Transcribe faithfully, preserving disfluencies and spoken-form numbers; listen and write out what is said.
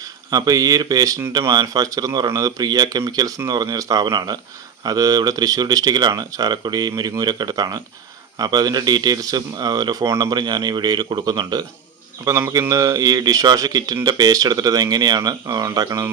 അപ്പോൾ ഈ ഒരു പേസ്റ്റിന്റെ മാനുഫാക്ചർ എന്ന് പറയുന്നത് പ്രിയ കെമിക്കൽസ് എന്ന് പറഞ്ഞൊരു സ്ഥാപനമാണ്. അത് ഇവിടെ തൃശ്ശൂർ ഡിസ്ട്രിക്റ്റിലാണ്, ചാലക്കുടി മുരിങ്ങൂരൊക്കെ അടുത്താണ്. അപ്പോൾ അതിന്റെ ഡീറ്റെയിൽസും അതുപോലെ ഫോൺ നമ്പറും ഞാൻ ഈ വീഡിയോയിൽ കൊടുക്കുന്നുണ്ട്. അപ്പോൾ നമുക്കിന്ന് ഈ ഡിഷ് വാഷ് കിറ്റിന്റെ പേസ്റ്റ് എടുത്തിട്ട് അത് എങ്ങനെയാണ് ഉണ്ടാക്കണമെന്ന്.